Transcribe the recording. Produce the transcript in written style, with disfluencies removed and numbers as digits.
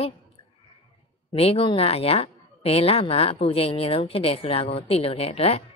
မေးခွန်းကအရဘယ်လမှာအပူချိန်အမြင့်ဆုံးဖြစ်တယ်ဆိုတာကိုသိလိုတဲ့အတွက်။